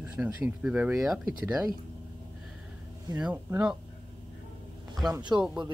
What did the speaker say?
Just don't seem to be very happy today. You know, they're not clamped up, but